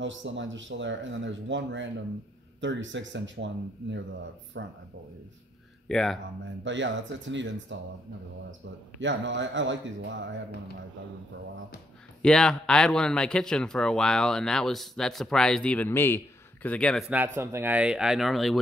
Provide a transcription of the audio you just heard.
Those slimlines are still there, and then there's one random 36-inch one near the front, I believe. Yeah. But yeah, it's a neat install nevertheless. But yeah, no, I like these a lot. I had one in my bedroom for a while. Yeah, I had one in my kitchen for a while, and that surprised even me, because again, it's not something I normally would.